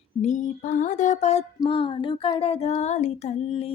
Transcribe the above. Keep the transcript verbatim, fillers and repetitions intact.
నీ పాద పద్మాలు కడగాలి తల్లి.